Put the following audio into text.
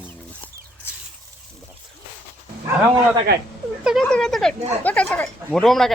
હવે હું તકાય. તકાય તકાય તકાય તકાય તકાય મોટો હમણાં.